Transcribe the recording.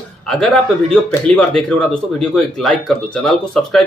अगर आप वीडियो पहली बार देख रहे हो ना दोस्तों, वीडियो को एक लाइक कर दो, चैनल को सब्सक्राइब।